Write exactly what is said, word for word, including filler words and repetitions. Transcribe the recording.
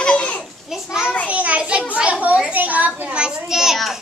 Miss Munting, I picked the whole thing up with my stick.